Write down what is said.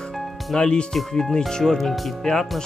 На листьях видны черненькие пятнышки.